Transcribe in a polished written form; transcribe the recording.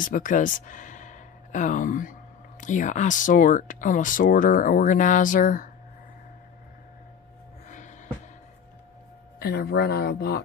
Because, yeah, I sort. I'm a sorter, organizer. And I've run out of boxes.